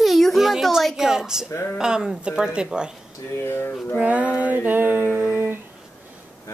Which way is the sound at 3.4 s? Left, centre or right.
Left.